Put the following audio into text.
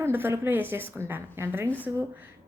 రెండు తలుపులు వేసేసుకుంటాను. ఎంటరింగ్స్.